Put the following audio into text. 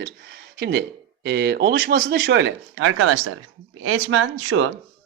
Şimdi oluşması da şöyle arkadaşlar. Etmen şu.